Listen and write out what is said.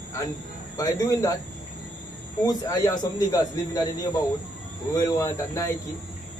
And by doing that, I have some niggas living in the neighborhood who well want a Nike.